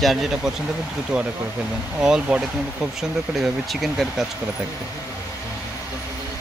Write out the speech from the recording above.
যার যেটা পছন্দ হবে দ্রুত অর্ডার করে ফেলবেন। অল বডিতে কিন্তু খুব সুন্দর করে এভাবে চিকেন কারি কাজ করা থাকবে।